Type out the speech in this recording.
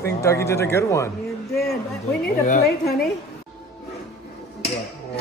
I think Dougie did a good one. You did. We need a plate, honey. Yeah.